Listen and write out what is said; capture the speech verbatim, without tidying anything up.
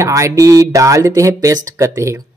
ID डाल देते हैं, पेस्ट करते हैं।